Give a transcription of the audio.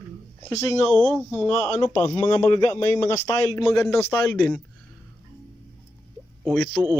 Kasi nga oh, mga ano pa, may mga style, magandang style din. Oh, ito oh.